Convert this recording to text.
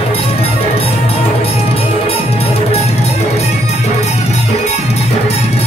(no speech)